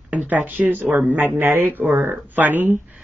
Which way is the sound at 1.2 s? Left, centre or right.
Right.